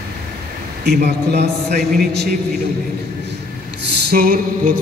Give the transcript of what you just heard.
इमाकुला सायबिणीचे विनवणेन सोर.